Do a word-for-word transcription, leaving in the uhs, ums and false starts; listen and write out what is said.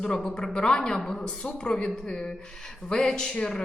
Або прибирання, або супровід, е, вечір.